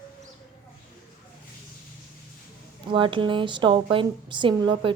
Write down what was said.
వాటిని స్టవ్ పైన సిమ్లో.